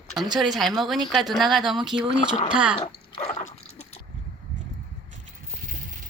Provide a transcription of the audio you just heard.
영철이 잘 먹으니까 누나가 너무 기분이 좋다.